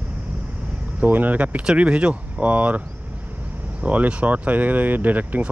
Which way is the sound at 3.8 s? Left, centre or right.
Right.